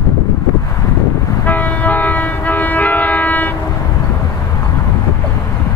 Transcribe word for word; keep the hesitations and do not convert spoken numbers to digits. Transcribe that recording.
(no speech)